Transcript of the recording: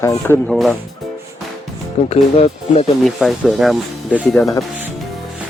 ทางขึ้นของเรา กลางคืนก็น่าจะมีไฟสวยงามเลยทีเดียวนะครับ